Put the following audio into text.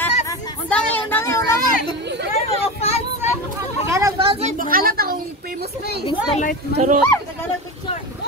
Undangi, undangi, undangi. Ay, mga fans. Tagalog fans. Bakalat akong famous face. Against the light. Charot. Tagalog picture.